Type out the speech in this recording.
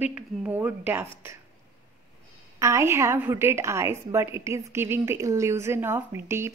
Bit more depth. I have hooded eyes, but it is giving the illusion of deep.